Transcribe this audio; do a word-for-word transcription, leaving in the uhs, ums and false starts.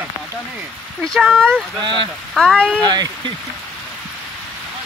Vishal, hi.